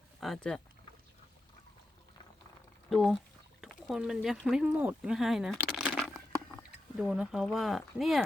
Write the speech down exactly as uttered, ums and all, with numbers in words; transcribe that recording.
อาจจะ ดูทุกคนมันยังไม่หมดง่ายนะ ดูนะคะว่าเนี่ย